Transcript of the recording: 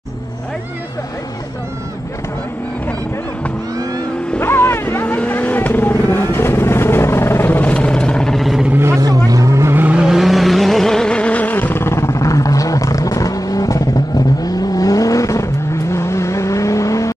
Hy het nie eens verkeerd gery nie. Hierdie ou ken hom. Hey, hey, hey, hey.